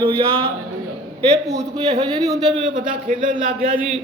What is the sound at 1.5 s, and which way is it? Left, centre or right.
A man's voice, right.